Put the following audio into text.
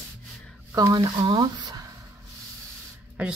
Gone off. I just